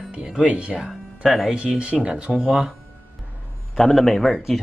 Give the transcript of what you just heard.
点缀一下，再来一些性感的葱花，咱们的美味继承。